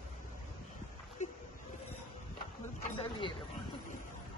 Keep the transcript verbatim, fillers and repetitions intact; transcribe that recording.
Мы в тебя верим.